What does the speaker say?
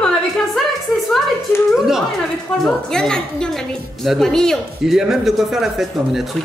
On avait qu'un seul accessoire, les petits loulous? Non, il y en avait trois autres. Il y en avait 3 millions. Il y a même de quoi faire la fête, Mamounette.